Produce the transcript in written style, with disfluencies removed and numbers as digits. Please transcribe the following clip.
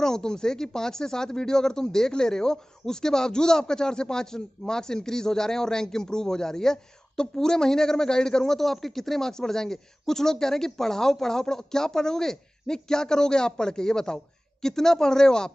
रहा हूं तुमसे कि 5 से 7 वीडियो अगर तुम देख ले रहे हो, उसके बावजूद आपका 4 से 5 मार्क्स इंक्रीज हो जा रहे हैं और रैंक इंप्रूव हो जा रही है, तो पूरे महीने अगर मैं गाइड करूंगा तो आपके कितने मार्क्स बढ़ जाएंगे। कुछ लोग कह रहे हैं कि पढ़ाओ पढ़ाओ पढ़ाओ, क्या पढ़ोगे? नहीं, क्या करोगे आप पढ़ के, ये बताओ कितना पढ़ रहे हो आप।